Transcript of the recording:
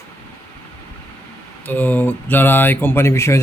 তো যারা এই কোম্পানি বিষয়ে